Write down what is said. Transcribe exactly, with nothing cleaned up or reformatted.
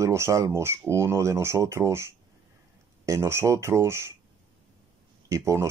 De los Salmos, uno de nosotros, en nosotros y por nosotros.